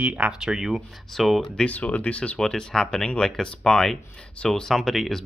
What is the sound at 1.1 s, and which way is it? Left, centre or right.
Speech, centre.